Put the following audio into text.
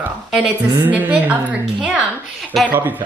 And it's a snippet of her cam. And copycat.